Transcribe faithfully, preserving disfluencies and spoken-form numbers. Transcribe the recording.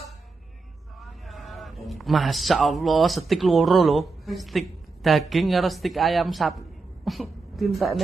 Masya Allah, stik loro loh. Stik daging karo stik ayam sapi. Tintakne.